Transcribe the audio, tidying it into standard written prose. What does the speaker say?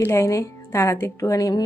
লাইনে দাঁড়াতে একটুখানি আমি।